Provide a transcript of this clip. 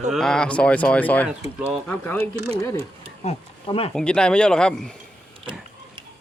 ซอยซอยซอย สุกรอครับเก๋าเองกินบ้างเนี่ยนี่ เอาแม่ ผมกินได้ไม่เยอะหรอกครับ